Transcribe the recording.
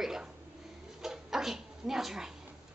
We go. Okay, now try.